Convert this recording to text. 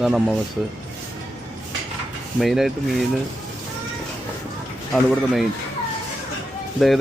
ഇതാണ് അമ്മ മെസ്സ്. മെയിനായിട്ട് മീൻ ആണ് ഇവിടുത്തെ മെയിൻ. ഇത്.